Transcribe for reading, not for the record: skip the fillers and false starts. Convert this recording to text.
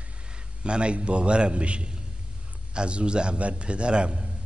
من اگه باورم بشه از روز اول پدرم.